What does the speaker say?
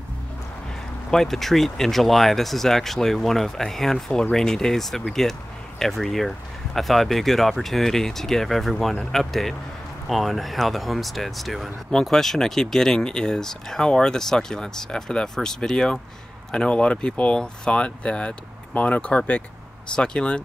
Quite the treat in July. This is actually one of a handful of rainy days that we get every year. I thought it'd be a good opportunity to give everyone an update on how the homestead's doing. One question I keep getting is, how are the succulents after that first video? I know a lot of people thought that monocarpic succulent